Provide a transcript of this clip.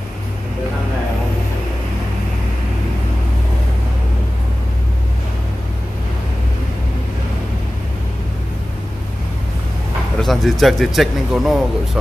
Terusan jejak-jejak ning kono kok iso.